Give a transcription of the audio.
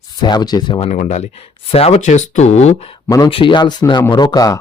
సేవ చేసేవాడిని ఉండాలి. సేవ చేస్తూ మనం చేయాల్సిన మరొక